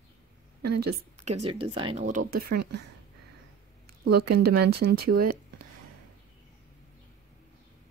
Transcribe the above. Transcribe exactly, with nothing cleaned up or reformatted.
And it just gives your design a little different look and dimension to it.